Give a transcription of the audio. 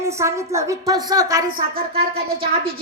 सांगितलं, विठ्ठल सहकारी साखर कारखान्याच्या अभिजित.